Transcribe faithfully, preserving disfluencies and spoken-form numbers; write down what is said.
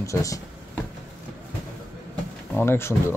পঞ্চাশ, অনেক সুন্দর।